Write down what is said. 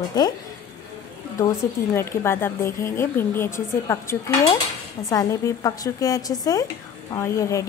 होते 2 से 3 मिनट के बाद आप देखेंगे भिंडी अच्छे से पक चुकी है, मसाले भी पक चुके हैं अच्छे से और ये रेडी।